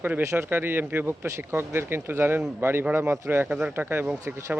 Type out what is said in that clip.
করে বেসরকারি এমপিওভুক্ত শিক্ষকদের কিন্তু জানেন বাড়ি ভাড়া মাত্র 1000 টাকা এবং চিকিৎসা।